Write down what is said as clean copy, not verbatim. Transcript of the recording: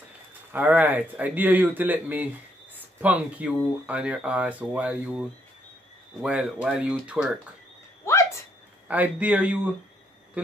Alright, I dare you to let me spunk you on your ass while you twerk. What? I dare you to